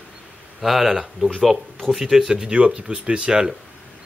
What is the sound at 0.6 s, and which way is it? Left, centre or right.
Speech, centre.